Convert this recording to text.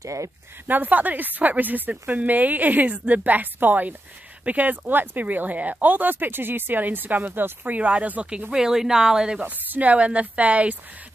Now, the fact that it's sweat resistant for me is the best point, because let's be real here, all those pictures you see on Instagram of those freeriders looking really gnarly, they've got snow in their face,